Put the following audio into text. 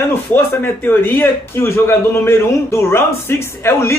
Força a minha teoria que o jogador número 1 do Round 6 é o líder.